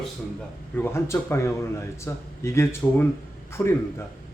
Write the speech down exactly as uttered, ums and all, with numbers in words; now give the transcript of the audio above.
그렇습니다. 그리고 한쪽 방향으로 나 있죠. 이게 좋은 풀입니다.